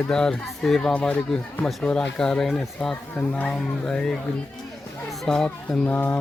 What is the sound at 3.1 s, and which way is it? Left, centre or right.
Speech, centre.